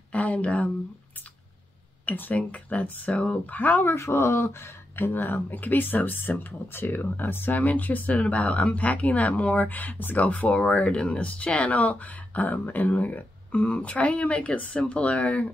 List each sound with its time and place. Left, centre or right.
0.1 s speech: left
2.0 s speech: left
2.3 s speech: left
3.4 s speech: left
3.9 s speech: left
10.9 s speech: left